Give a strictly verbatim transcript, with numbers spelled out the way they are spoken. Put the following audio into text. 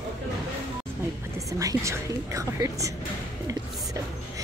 I put this in my giant cart. It's so